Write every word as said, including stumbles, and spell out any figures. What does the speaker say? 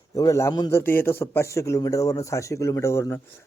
एवढं लांबून जर ते येत असत पाचशे किलोमीटरवरनं, सहाशे किलोमीटरवरनं.